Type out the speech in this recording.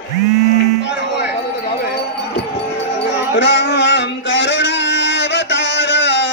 Ram करुणावतार.